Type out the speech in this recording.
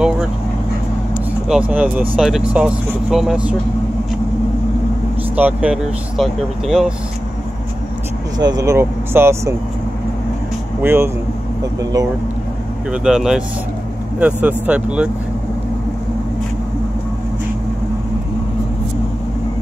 Lowered. It also has a side exhaust with a Flowmaster. Stock headers, stock everything else. Just has a little exhaust and wheels and has been lowered. Give it that nice SS type look.